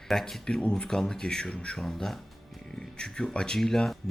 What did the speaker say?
Felaket bir unutkanlık yaşıyorum şu anda. Çünkü acıyla